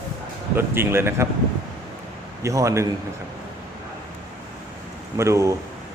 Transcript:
รถจริงเลยนะครับ ยี่ห้อหนึ่งนะครับ มาดู